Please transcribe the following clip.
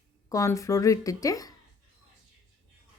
Cornflour ഇട്ടിട്ട്.